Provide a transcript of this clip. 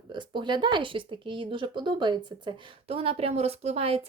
Споглядає щось таке, їй дуже подобається це, то вона прямо розпливається.